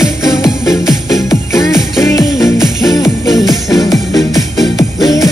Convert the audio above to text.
Kind of dream that can't be sold. We